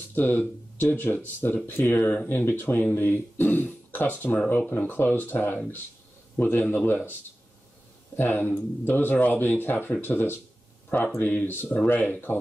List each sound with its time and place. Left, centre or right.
0.1 s speech: left
8.2 s speech: left
11.1 s speech: left